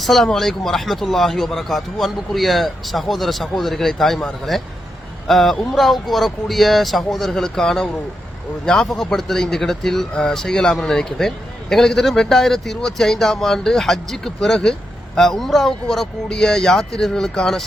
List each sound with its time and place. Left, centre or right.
0.0 s speech: centre